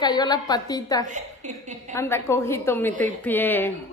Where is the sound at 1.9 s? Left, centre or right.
Centre.